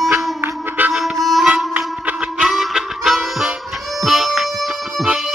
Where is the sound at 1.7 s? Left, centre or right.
Right.